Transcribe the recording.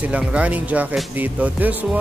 Silang running jacket dito. This one.